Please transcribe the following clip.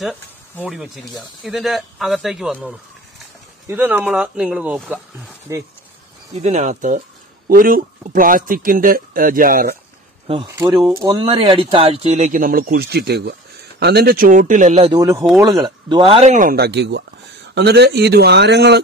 മൂടി വെച്ചിരിക്കുകയാണ്. ഇതിന്റെ അകത്തേക്ക് വന്നോളൂ. ഇത് നിങ്ങൾ നോക്കുക. ഇതിനകത്ത് ഒരു പ്ലാസ്റ്റിക്കിന്റെ ജാറ് ഒരു 1.5 അടി താഴ്ചയിലേക്ക് നമ്മൾ കുഴിച്ചിട്ടേക്കുക. അതിന്റെ ചോട്ടിലെല്ലാം ഇതുപോലെ ഹോളുകൾ, ദ്വാരങ്ങൾ ഉണ്ടാക്കിയേക്കുക. എന്നിട്ട് ഈ ദ്വാരങ്ങൾ